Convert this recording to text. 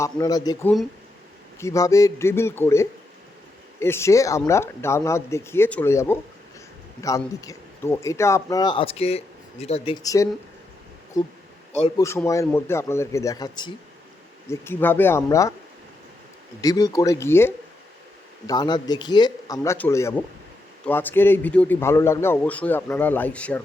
আপনারা দেখুন কিভাবে ড্রিবল করে এসে আমরা ডান হাত দেখিয়ে চলে যাব ডান দিকে। তো এটা আপনারা আজকে যেটা দেখছেন খুব অল্প সময়ের মধ্যে আপনাদেরকে দেখাচ্ছি যে কিভাবে আমরা ড্রিবল করে গিয়ে ডান হাত দেখিয়ে আমরা চলে যাব। তো আজকের এই ভিডিওটি ভালো লাগলে অবশ্যই আপনারা লাইক, শেয়ার।